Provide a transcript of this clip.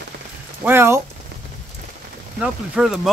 Well, nothing for the